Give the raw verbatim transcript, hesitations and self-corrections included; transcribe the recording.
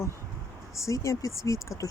Синя підсвітка, то.